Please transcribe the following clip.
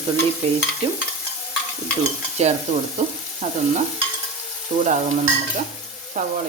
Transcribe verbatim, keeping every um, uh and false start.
വെളുത്തുള്ളി പേസ്റ്റും ഇട്ടു ചേർത്ത് കൊടുത്തു. അതൊന്ന് ചൂടാകുമ്പോൾ നമുക്ക് സവോള.